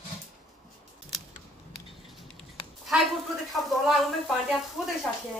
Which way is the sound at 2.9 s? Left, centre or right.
Centre.